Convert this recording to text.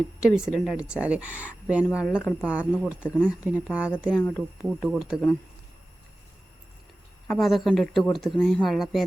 ഒറ്റ വിസിലുണ്ട് അടിച്ചാൽ. അപ്പോൾ ഞാൻ വെള്ളമൊക്കെ പാർന്ന് കൊടുത്തേക്കണ്. പിന്നെ പാകത്തിന് അങ്ങോട്ട് ഉപ്പ് ഇട്ട് കൊടുത്തേക്കണ്. അപ്പോൾ അതൊക്കെ ഉണ്ട് ഇട്ട് കൊടുത്തേക്കണ്. വെള്ളം.